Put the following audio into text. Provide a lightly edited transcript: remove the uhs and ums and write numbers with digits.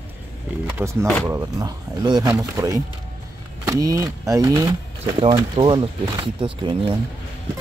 Y pues no, brother, no. Ahí lo dejamos por ahí. Y ahí se acaban todas las piececitas que venían.